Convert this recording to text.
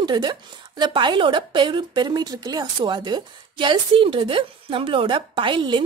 அந்த பைலோட பெரிமீட்டர் இருக்கு இல்லையா, ஸோ அது. எல்சின்றது நம்மளோட பைல் லென்த்.